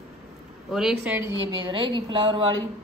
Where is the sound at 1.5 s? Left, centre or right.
Centre.